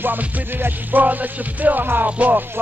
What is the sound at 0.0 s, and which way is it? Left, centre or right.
Music, right.